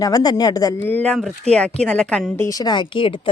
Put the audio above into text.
അവൻ തന്നെയായിട്ട് ഇതെല്ലാം വൃത്തിയാക്കി നല്ല കണ്ടീഷനാക്കി എടുത്തത്.